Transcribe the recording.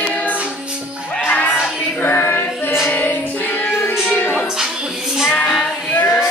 Happy birthday to you. Happy